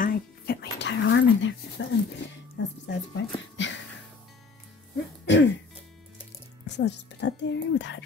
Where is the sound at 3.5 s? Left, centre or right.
Left.